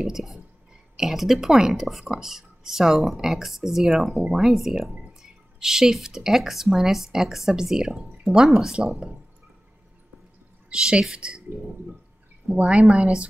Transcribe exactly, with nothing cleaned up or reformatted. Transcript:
At the point, of course. So x zero, y zero. Shift x minus x sub zero. One more slope. Shift y minus